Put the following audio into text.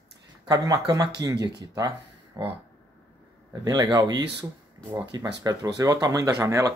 Cabe uma cama king aqui, tá? Ó, é bem legal isso. Vou aqui mais perto para você. Olha o tamanho da janela.